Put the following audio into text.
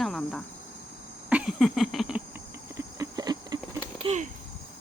생각난다.